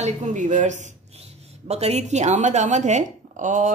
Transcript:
वालेकुम व्यूअर्स, बकरीद की आमद आमद है और।